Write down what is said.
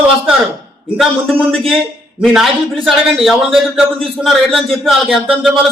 వస్తారు. ఇంకా ముందు ముందుకి మీ నాయకులు పిలిచి అడగండి, ఎవరి దగ్గర డబ్బులు తీసుకున్నారు ఏంటని చెప్పి వాళ్ళకి ఎంత ఇవ్వాలో.